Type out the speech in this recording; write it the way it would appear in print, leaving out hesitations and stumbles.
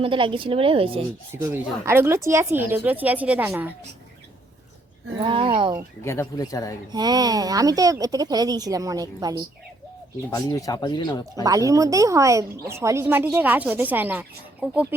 মধ্যে লাগিয়েছিল বলে হয়েছে। শিকড় বেরিয়েছে। আর ওগুলো চিয়া সিড, ওগুলো চিয়া সিডের দানা। ওয়াও, গাঁদা ফুলের চারা এগুলো। হ্যাঁ, আমি তো এর থেকে ফেলে দিয়েছিলাম অনেক বালি। কিন্তু বালি ওই চাপা দিলে না, বালির মধ্যেই হয়, সলিড মাটিতে গাছ হতে চায় না। কোকোপিট।